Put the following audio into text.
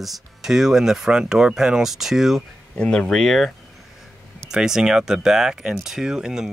Two in the front door panels, two in the rear facing out the back, and two in the